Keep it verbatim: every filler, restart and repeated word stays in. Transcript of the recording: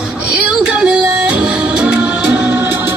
You got me like.